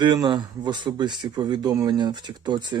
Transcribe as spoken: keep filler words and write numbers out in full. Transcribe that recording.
Людина в особисті повідомлення в Тіктоці.